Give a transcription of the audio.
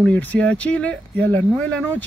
Universidad de Chile y a las 9 de la noche.